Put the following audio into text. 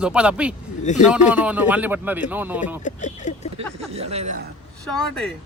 झोपा झापी. No no no no, वानली बटणार. No no no. Short आहे.